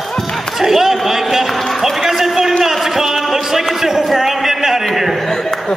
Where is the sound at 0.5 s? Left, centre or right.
Centre.